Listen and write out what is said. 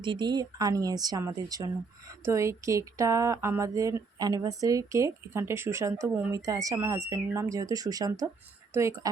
দিদি আনিয়েছে আমাদের জন্য। তো এই কেকটা আমাদের অ্যানিভার্সারির কেক। এখানটায় সুশান্ত মৌমিতা আছে, আমার হাজব্যান্ডের নাম যেহেতু সুশান্ত। তো।